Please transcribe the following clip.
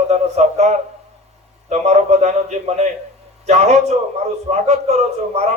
બધાનો સહકાર, તમારો બધાનો જે મને ચાહો છો, મારું સ્વાગત કરો છો, મારા.